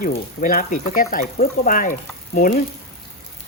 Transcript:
อยู่ เวลาปิดก็แค่ใส่ปุ๊บเข้าไป หมุน